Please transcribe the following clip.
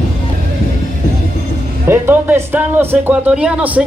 ¿En dónde están los ecuatorianos?